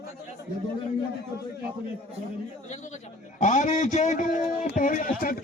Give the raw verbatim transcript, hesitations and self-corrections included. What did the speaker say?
या दोघांना विनंती करतोय की आपण या दोघांनी आणि चेंडू पाहूया.